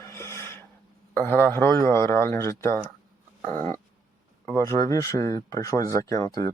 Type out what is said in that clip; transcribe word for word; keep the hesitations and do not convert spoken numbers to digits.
Гра грою, а реальне життя е, важливіше, і прийшлось закинути.